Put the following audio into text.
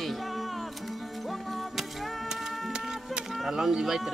Ralom ji bai.